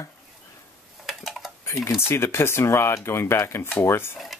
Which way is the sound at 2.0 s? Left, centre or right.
Left.